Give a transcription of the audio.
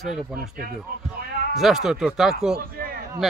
Svega ponešto je bilo. Zašto je to tako? Ne.